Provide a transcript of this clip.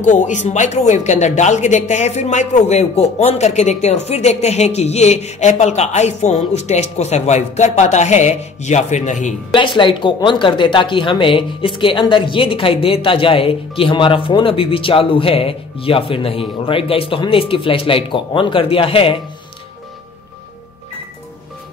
को इस माइक्रोवेव के अंदर डाल के देखते हैं, फिर माइक्रोवेव को ऑन करके देखते हैं और फिर देखते हैं कि ये एप्पल का आईफोन उस टेस्ट को सर्वाइव कर पाता है या फिर नहीं। फ्लैश लाइट को ऑन कर दे ताकि हमें इसके अंदर ये दिखाई देता जाए कि हमारा फोन अभी भी चालू है या फिर नहीं। ऑलराइट गाइस, तो हमने इसकी फ्लैश लाइट को ऑन कर दिया है।